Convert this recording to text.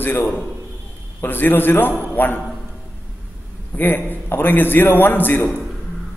0 வரும். ஒரு 0 0 1. ஓகே, அப்புறம் இங்கே 0 1 0.